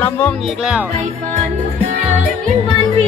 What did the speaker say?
ລຳວົງອີກແລ້ວ.